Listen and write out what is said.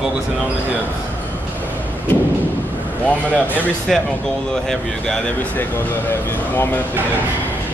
Focusing on the hips. Warm it up. Every set I'm going to go a little heavier, guys. Every set go a little heavier. Warming up the hips.